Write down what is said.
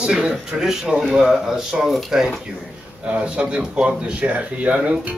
Sing a traditional song of thank you, something called the Shehechiyanu.